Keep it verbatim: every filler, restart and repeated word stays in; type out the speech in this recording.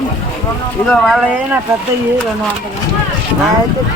ఇదో వాళ్ళ అయినా పెద్దవి రెండు వందలు. అయితే.